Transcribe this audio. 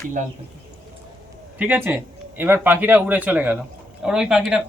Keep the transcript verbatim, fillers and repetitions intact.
লাল পাখি, ঠিক আছে? এবার পাখিটা উড়ে চলে গেল। এবার ওই পাখিটা।